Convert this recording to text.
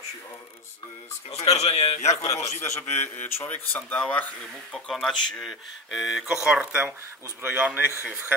Oskarżenie. Jak możliwe, żeby człowiek w sandałach mógł pokonać kohortę uzbrojonych w